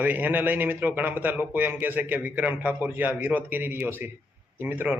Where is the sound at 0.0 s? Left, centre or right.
Right.